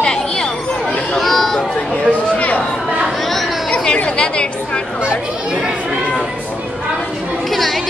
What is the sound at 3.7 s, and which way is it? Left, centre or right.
Chatter, left.